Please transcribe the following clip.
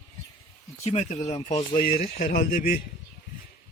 2 metreden fazla yeri herhalde bir.